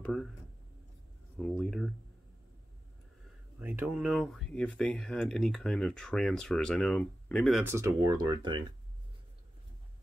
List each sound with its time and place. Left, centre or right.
0.0 s speech: centre
1.4 s speech: centre
3.5 s speech: centre